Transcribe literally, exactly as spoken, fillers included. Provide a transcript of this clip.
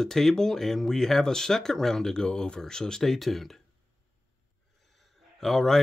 The table, and we have a second round to go over, so stay tuned. All right.